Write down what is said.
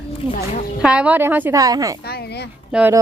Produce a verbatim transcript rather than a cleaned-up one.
ได้เนาะ ขายบ่เดี๋ยวเฮาสิถ่ายให้ ได้เนี่ย โดย